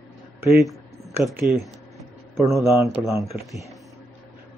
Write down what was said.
प्रेरित करके प्रणोदन प्रदान करती हैं।